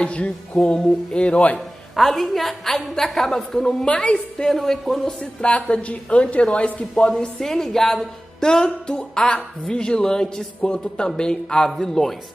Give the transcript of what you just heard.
Agir como herói. A linha ainda acaba ficando mais tênue quando se trata de anti-heróis que podem ser ligados tanto a vigilantes quanto também a vilões.